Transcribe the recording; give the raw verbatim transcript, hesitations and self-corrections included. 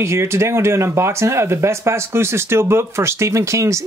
Here today I'm going to do an unboxing of the Best Buy exclusive steelbook for Stephen King's